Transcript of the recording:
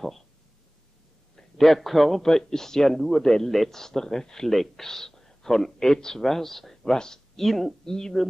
Der Körper ist ja nur der letzte Reflex von etwas, was in Ihnen.